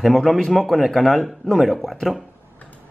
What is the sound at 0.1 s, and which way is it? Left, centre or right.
Speech, centre.